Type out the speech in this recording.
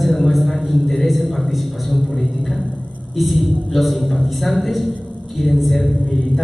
Se demuestra interés en participación política y si los simpatizantes quieren ser militantes.